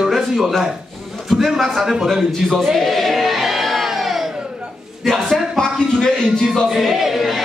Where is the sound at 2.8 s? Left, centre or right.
Centre.